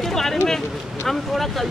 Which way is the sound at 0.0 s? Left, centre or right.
Centre.